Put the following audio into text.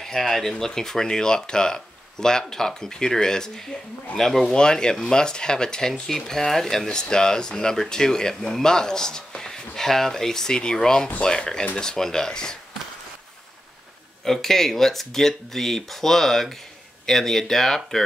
Had in looking for a new laptop computer is, number one, it must have a Tenkeypad, and this does. Number two, it must have a cdrom player, and this one does. Okay, let's get the plug and the adapter.